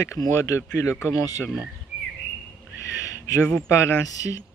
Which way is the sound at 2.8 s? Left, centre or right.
Left.